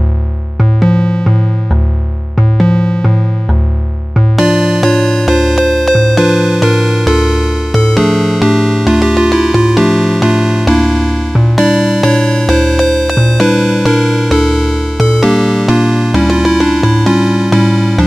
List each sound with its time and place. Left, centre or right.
0.8 s music: centre
4.4 s music: centre
6.2 s music: centre
7.7 s music: centre
12.0 s music: centre
17.6 s music: centre